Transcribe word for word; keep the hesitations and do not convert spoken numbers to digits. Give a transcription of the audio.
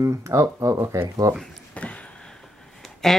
Oh, oh, okay. Well.